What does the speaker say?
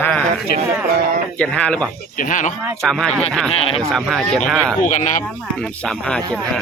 5 7 75หรือเปล่า 75เนาะ 3575 นะครับ 3575 เอาไว้คู่กันนะครับ 3575